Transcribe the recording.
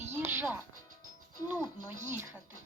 Їжак. Нудно їхати.